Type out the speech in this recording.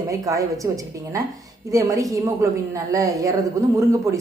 மாதிரி காய வச்சு வச்சுக்கிட்டிங்கன்னா இதே மாதிரி ஹீமோகுளோபின் நல்லா ஏறுறதுக்கு வந்து முருங்கை பொடி.